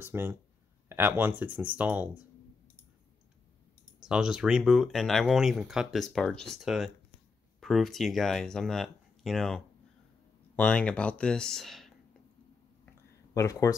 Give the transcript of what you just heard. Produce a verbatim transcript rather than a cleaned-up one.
At once it's installed. So I'll just reboot, and I won't even cut this part just to prove to you guys I'm not, you know, lying about this. But of course,